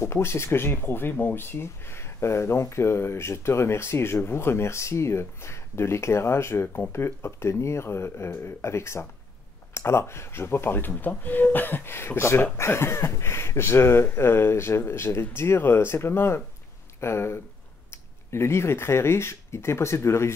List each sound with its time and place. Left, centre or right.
0.0 s speech: left